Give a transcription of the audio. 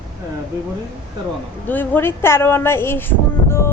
2 ভরি 13 আনা। 2 ভরি 13 আনা এই সুন্দর।